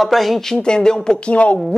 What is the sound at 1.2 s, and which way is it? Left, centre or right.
Speech, left.